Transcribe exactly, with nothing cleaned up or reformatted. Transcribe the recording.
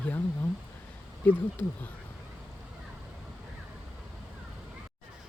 Я вам підготувала.